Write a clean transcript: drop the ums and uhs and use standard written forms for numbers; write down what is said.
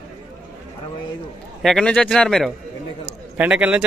65. ఎక్కడి నుంచి వచ్చినారు మీరు? పెండకల్ నుంచి.